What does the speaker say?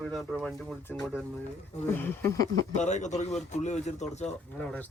വണ്ടി മുടിച്ചിങ്ങോട്ട് വരുന്നത്. തറയൊക്കെ തുടങ്ങി ഒരു തുള്ളി വെച്ചിട്ട് തുടച്ചാ.